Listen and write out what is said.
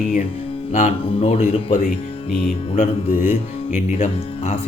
நான் உன்னோடு இருப்பதை நீ உணர்ந்து என்னிடம் ஆசி.